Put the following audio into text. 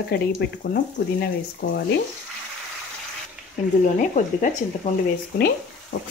కడిగి పెట్టుకున్న పుదీనా వేసుకోవాలి. ఇందులోనే కొద్దిగా చింతపండు వేసుకుని.